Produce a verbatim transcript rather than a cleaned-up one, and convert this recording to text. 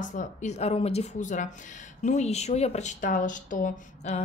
Из аромадиффузора. Ну и еще я прочитала, что